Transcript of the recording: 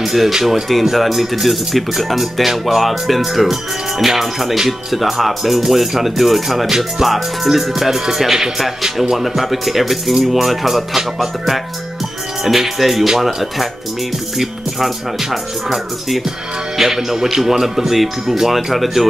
Just doing things that I need to do so people can understand what I've been through. And now I'm trying to get to the hop, and what you're trying to do is trying to just fly. And it's the fact, it's the cat, it's the fact, and want to fabricate everything you want to try to talk about the facts. And instead you want to attack to me, people trying to cross the sea. Never know what you want to believe. People want to try to do